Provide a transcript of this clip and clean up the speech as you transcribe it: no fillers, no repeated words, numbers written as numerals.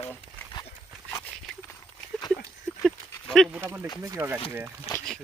ବୁଟା ଦେଖିଲେ କି ଗାଡ଼ି।